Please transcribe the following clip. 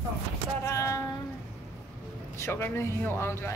Tadaa! Zo lijkt me heel oud.